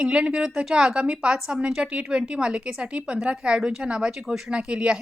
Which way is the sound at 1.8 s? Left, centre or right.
Right.